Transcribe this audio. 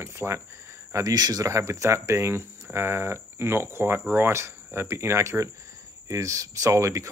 Flat. The issues that I have with that being not quite right, a bit inaccurate, is solely because